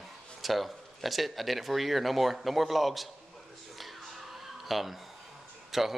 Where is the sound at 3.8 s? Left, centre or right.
Centre.